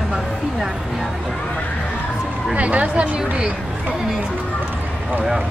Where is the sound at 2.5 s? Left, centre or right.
Right.